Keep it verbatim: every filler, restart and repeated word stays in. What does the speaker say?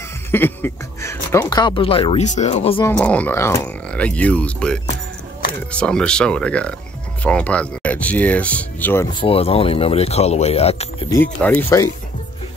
Don't coppers like resell or something? I don't know. I don't know. They use, but something to show. They got Foamposites. Got G S Jordan fours. I don't even remember their colorway. I, are they fake?